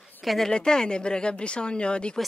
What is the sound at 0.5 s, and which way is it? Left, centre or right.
Speech, centre.